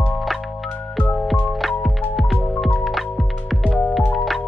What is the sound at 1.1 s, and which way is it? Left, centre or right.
Music, centre.